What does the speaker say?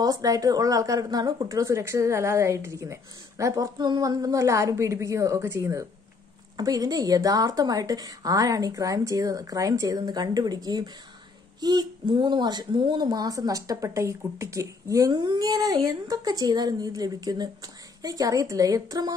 Closed ആയിട്ട് ഉള്ള ആൾക്കാരുടെ അടുത്താണ് കുട്ടികൾ സുരക്ഷിതരല്ലാതായിട്ടിരിക്കുന്നത്. അതായത് പുറത്തുനിന്നൊന്നും വന്നിട്ടൊന്നുമല്ല ആരും പീഡിപ്പിക്കുകയോ ഒക്കെ ചെയ്യുന്നത്. അപ്പൊ ഇതിന്റെ യഥാർത്ഥമായിട്ട് ആരാണ് ഈ ക്രൈം ചെയ്തതെന്ന് കണ്ടുപിടിക്കുകയും ഈ 3 മാസം നഷ്ടപ്പെട്ട ഈ കുട്ടിക്ക് എങ്ങനെ എന്തൊക്കെ ചെയ്താലും നീതി ലഭിക്കുമെന്ന് എനിക്കറിയത്തില്ല. എത്രമാത്രം.